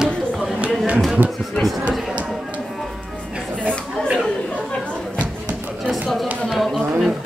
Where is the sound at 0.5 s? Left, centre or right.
Right.